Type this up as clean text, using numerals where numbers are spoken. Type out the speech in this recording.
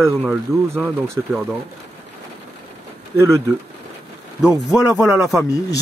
On a le 12, hein, donc c'est perdant. Et le 2. Donc voilà la famille.